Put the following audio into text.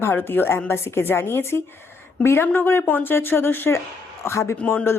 ভারতীয় এম্বাসিকে জানিয়েছি। বিরামনগরের পঞ্চায়েত সদস্যের হাবিব মণ্ডল।